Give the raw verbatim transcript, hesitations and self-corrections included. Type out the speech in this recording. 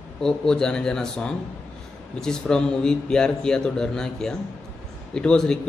O O Jaane Jana song, which is from movie Pyar Kiya To Darna Kya. It was requested.